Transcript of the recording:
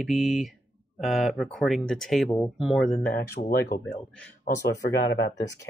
Be recording the table more than the actual Lego build. Also, I forgot about this.